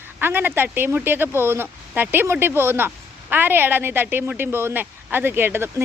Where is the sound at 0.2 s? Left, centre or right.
Right.